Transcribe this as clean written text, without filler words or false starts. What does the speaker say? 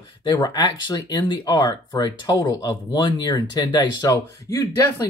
They were actually in the ark for a total of 1 year and 10 days. So you definitely